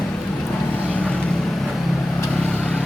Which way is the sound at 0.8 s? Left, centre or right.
Left.